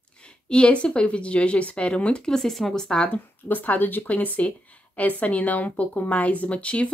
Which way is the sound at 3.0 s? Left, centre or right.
Left.